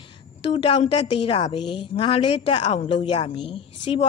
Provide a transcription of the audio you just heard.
သူတောင်တတ်သေးတာပဲ၊ ငါလဲတတ်အောင်လုပ်ရမည်။ စီးပွား